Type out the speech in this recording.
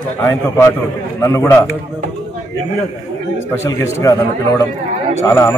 ఆయనతో పాటు నన్ను కూడా స్పెషల్ గెస్ట్గా నన్ను పిలవడం చాలా ఆనందం.